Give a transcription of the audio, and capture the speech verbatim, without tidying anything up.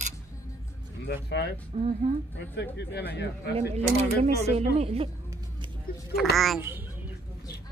And that's five? Mm-hmm. We'll take it then, yeah. That's it. Come Let me, let me, let me on, let's go, see. Let let's go. Me, let, Come on.